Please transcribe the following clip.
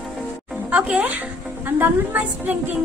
Okay, I'm done with my sprinkling.